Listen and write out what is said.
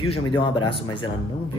Viu, já me deu um abraço, mas ela não viu.